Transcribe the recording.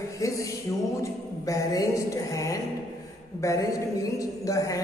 His huge barraged hand, barraged means the hand.